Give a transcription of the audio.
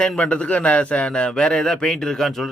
Design பண்ணுறதுக்கு நான் வேறு ஏதாவது பெயிண்ட் இருக்கான்னு சொல்லிட்டு.